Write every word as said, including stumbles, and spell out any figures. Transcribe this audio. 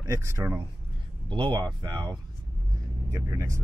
External blow-off valve. Get up here next to